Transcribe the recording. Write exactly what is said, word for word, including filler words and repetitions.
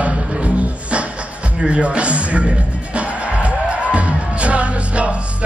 The rules. New York City. Time is lost.